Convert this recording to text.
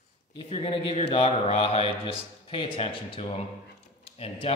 If you're going to give your dog a rawhide, just pay attention to them and